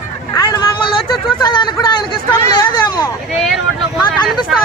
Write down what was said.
ఆయన మమ్మల్ని వచ్చి చూసేదానికి కూడా ఆయనకి ఇష్టం లేదేమో మాకు అనిపిస్తా.